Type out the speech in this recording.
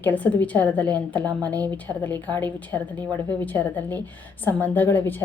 ಕೆಲಸದ ವಿಚಾರದಲ್ಲಿ ಅಂತಲ್ಲ, ಮನೆ ವಿಚಾರದಲ್ಲಿ, ಗಾಡಿ ವಿಚಾರದಲ್ಲಿ, ಒಡವೆ ವಿಚಾರದಲ್ಲಿ, ಸಂಬಂಧಗಳ ವಿಚಾರ.